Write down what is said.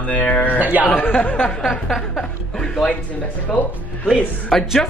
There. Yeah. Are we going to Mexico? Please. I just